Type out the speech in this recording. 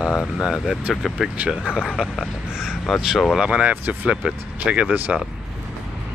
No, that took a picture. Not sure. Well, I'm going to have to flip it. Check this out.